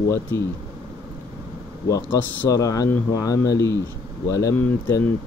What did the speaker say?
قوتي، وقصر عنه عملي، ولم.